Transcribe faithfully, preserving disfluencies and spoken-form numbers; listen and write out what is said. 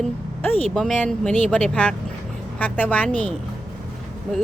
เอ้ยบ่แม่นมื้อนี้บ่ได้พัก พักแต่วานนี้ มื้อ